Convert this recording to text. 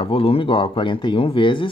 Volume igual a 41 vezes